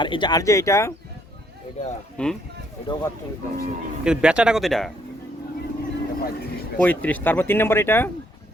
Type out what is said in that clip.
আর এই যে আর যে এটা? এটা। হুম। এটাও 45 দাম। কিন্তু বেচাটা কত এটা? 35। তারপর 3 নম্বর এটা?